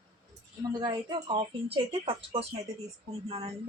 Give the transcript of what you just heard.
ముందుగా అయితే ఒక హాఫ్ ఇంచ్ అయితే ఖర్చు కోసం అయితే తీసుకుంటున్నానండి.